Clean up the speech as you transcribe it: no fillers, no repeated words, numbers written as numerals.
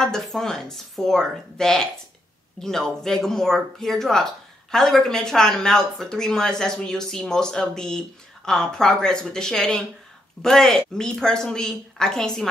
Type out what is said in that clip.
The funds for that, you know, Vegamour hair drops, highly recommend trying them out for 3 months. That's when you'll see most of the progress with the shedding. But me personally, I can't see